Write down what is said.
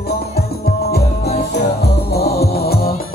Ya Masya Allah.